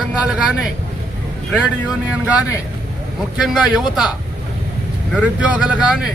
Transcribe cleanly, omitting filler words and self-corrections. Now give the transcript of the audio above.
సంఘాలు కానీ, trade union కానీ, ముఖ్యంగా యువత, నిరుద్యోగులు కానీ.